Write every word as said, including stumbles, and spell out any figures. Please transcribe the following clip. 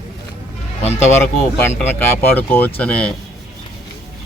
కొంతవరకు పంటను కాపాడుకోవచ్చనే.